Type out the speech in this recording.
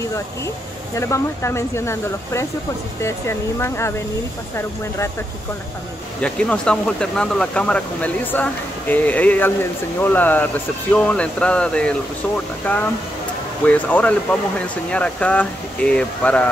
Aquí ya les vamos a estar mencionando los precios por si ustedes se animan a venir y pasar un buen rato aquí con la familia. Y aquí nos estamos alternando la cámara con Melissa. Ella ya les enseñó la recepción, la entrada del resort acá. Pues ahora les vamos a enseñar acá para